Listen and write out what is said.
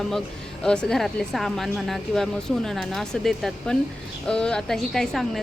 मग असं घरातले सामान म्हणा किंवा मग सोनं नाणं असं देतात. पण आता ही काही सांगण्या.